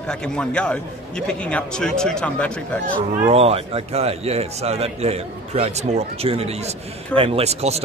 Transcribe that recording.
Pack in one go, you're picking up two 2-ton battery packs. Right, okay, yeah, so that, yeah, creates more opportunities. Correct. And less cost.